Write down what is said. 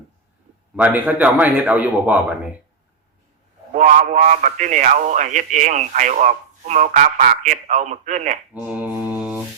บัดนี้เขาเจ้าไม่เฮ็ดเอาอยู่บ่พ่อบัดนี้ บ่บัดนี้เอาเฮ็ดเองให้ออกผมเอากาฝากเฮ็ดเอาเมื่อคืนเนี่ย อืม